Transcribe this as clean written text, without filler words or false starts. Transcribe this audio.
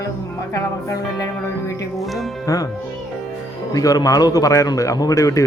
മക്കളും എല്ലാവരും കൂടെ ഒരു വീട്ടിൽ കൂടും. ആ, എനിക്ക് അവർ മാളുമൊക്കെ പറയാറുണ്ട് അമ്മൂമ്മയുടെ വീട്ടിൽ.